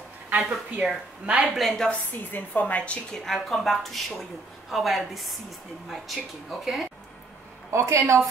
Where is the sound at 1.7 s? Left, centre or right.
Centre.